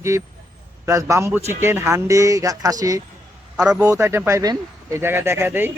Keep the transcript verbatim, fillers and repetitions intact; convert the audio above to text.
Plus bamboo chicken, handi, খাসি, আরো বহুত item পাইবেন। এই জায়গায় দেখা দেই।